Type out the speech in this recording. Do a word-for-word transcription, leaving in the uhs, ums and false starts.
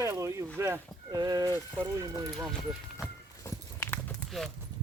І вже е, спаруємо і вам вже. Все.